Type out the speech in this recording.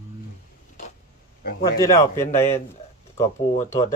งวดที่แล้วเป็นใดก็ปูโทษ